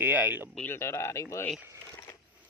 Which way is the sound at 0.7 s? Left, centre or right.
Left.